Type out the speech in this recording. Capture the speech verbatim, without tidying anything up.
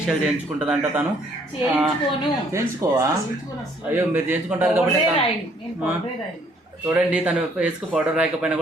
Facial చేయించుకుంటుందంట తను. చేయించుకోను. చేయించుకోవా? అయ్యో, మీరు చేయించుకుంటారు కాబట్టి తను- పౌడరే రాయను నేను, పౌడరే రాయను. చూడండి, తను ఫేస్కు పౌడర్ రాయకపోయినా.